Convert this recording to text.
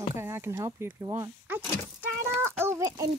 Okay, I can help you if you want. I can start all over and